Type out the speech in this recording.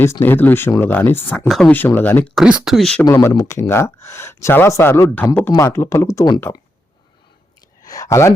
స్నేహితుల విషయంలో కానీ, సంఘం విషయంలో కానీ, క్రీస్తు విషయంలో మరి ముఖ్యంగా చాలాసార్లు డంబపు మాటలు పలుకుతూ ఉంటాం. అలాంటి